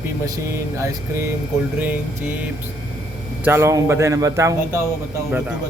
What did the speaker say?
Machine, ice cream, cold drink, chips. ચાલો, હું બધાને બતાવું. બતાવો, બતાવો, બધું. બતાવો.